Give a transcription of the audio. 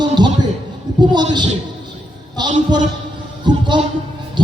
ধরবে উপমহাদেশে, তার উপরে খুব কম।